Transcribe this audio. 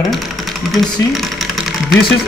You can see this is